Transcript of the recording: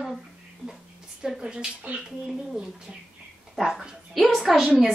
Столько же, сколько и линейки. Так, и расскажи мне,